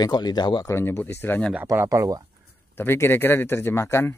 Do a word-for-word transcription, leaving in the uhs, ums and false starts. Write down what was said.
Bengkok lidah wak kalau nyebut istilahnya, ndak apal-apal wak. Tapi kira-kira diterjemahkan.